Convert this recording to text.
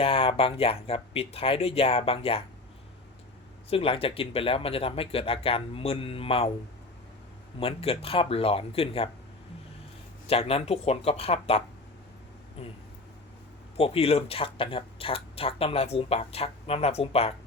าบางอย่างครับ ปิดท้ายด้วยยาบางอย่าง ซึ่งหลังจากกินไปแล้วมันจะทำให้เกิดอาการมึนเมา เหมือนเกิดภาพหลอนขึ้นครับ จากนั้นทุกคนก็ภาพตัด พวกพี่เริ่มชักกันครับ ชักชักน้ำลายฟูมปาก ชักน้ำลายฟูมปาก